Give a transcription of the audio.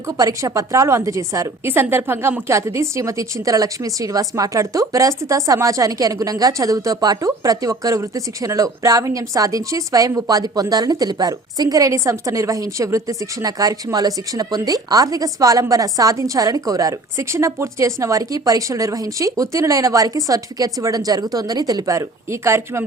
పరీక్షా పత్రాలు అందజేశారు. ఈ సందర్భంగా ముఖ్య అతిథి శ్రీమతి చింతల లక్ష్మీ శ్రీనివాస్ మాట్లాడుతూ ప్రస్తుత సమాజానికి అనుగుణంగా చదువుతో పాటు ప్రతి ఒక్కరూ వృత్తి శిక్షణలో ప్రావీణ్యం సాధించి స్వయం ఉపాధి పొందాలని తెలిపారు. సింగరేణి సంస్థ నిర్వహించే వృత్తి శిక్షణ కార్యక్రమాల్లో శిక్షణ పొంది ఆర్థిక స్వావలంబన సాధించాలని కోరారు. శిక్షణ పూర్తి చేసిన వారికి పరీక్షలు నిర్వహించి ఉత్తీర్ణులైన వారికి సర్టిఫికేట్స్ ఇవ్వడం జరుగుతోందని తెలిపారు. ఈ కార్యక్రమంలో